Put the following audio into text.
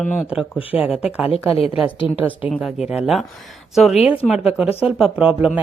ಒಂಥರ ಖುಷಿ ಆಗುತ್ತೆ. ಖಾಲಿ ಖಾಲಿ ಇದ್ರೆ ಅಷ್ಟು ಇಂಟ್ರೆಸ್ಟಿಂಗ್ ಆಗಿರಲ್ಲ. ಸೊ ರೀಲ್ಸ್ ಮಾಡಬೇಕು ಅಂದರೆ ಸ್ವಲ್ಪ ಪ್ರಾಬ್ಲಮ್.